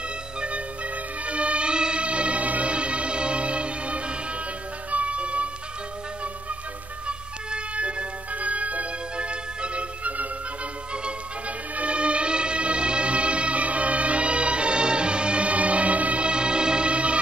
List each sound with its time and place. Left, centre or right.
0.4 s music: right
7.1 s music: right